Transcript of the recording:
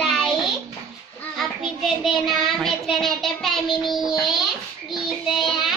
අපි දෙදෙනා මෙතනට පැමිණියේ ගීතයක්.